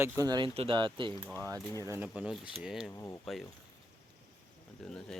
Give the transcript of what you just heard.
Vlog ko na rin to dati eh. Baka di nyo lang napanood kasi eh, hukay oh. Andun na sa